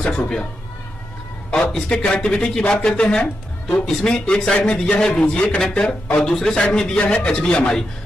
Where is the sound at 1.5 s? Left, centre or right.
Centre.